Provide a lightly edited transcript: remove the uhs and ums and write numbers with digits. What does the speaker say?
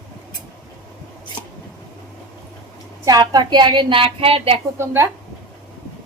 চাটাকে আগে না খায় দেখো তোমরা।